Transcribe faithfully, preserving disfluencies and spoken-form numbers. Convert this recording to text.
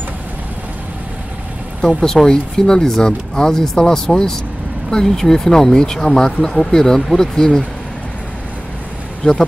Então, pessoal, aí finalizando as instalações, pra gente ver finalmente a máquina operando por aqui, né? Já tá.